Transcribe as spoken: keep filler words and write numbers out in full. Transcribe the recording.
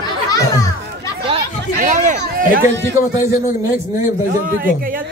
Es que el chico me está diciendo next, next, me está diciendo el chico.